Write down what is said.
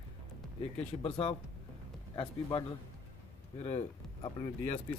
AK Chhibber साहब, SP border, फिर अपने डीएसपी।